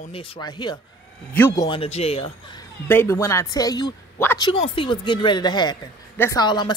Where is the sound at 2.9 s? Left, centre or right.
Centre.